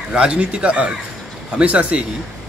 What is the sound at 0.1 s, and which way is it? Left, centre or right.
Speech, right.